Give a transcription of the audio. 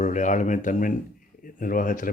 அவருடைய ஆளுமை தன்மை, நிர்வாகத்திறமை.